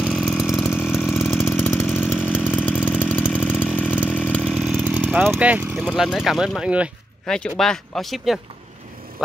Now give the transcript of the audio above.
Và ok, thì một lần nữa cảm ơn mọi người. 2,3 triệu bao ship nha.